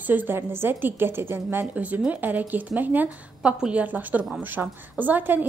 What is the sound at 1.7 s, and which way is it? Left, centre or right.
A woman's voice, centre.